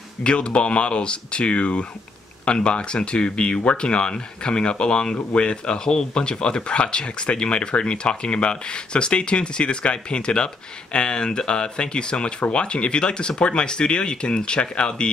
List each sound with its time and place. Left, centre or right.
0.2 s speech: left